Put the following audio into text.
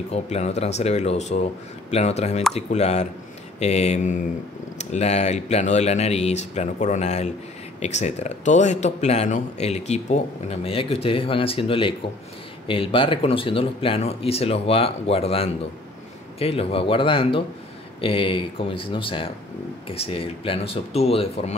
Plano transcerebeloso, plano transventricular, el plano de la nariz, plano coronal, etc. Todos estos planos, el equipo, en la medida que ustedes van haciendo el eco, él va reconociendo los planos y se los va guardando. ¿Okay? Los va guardando, como diciendo, o sea, que el plano se obtuvo de forma